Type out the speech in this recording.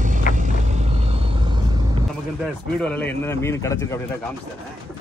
நமக்கு இந்த ஸ்பீடு வலையில என்னென்ன மீன் கிடச்சிருக்கு அப்படின்றத காமிச்சு தரேன்.